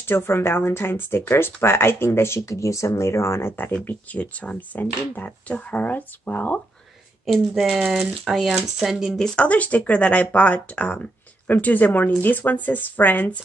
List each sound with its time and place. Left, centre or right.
0.0 s speech: left
3.7 s speech: left
7.2 s speech: centre
9.2 s speech: centre